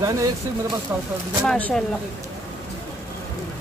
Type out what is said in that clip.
एक से मेरे पास माशाल्लाह।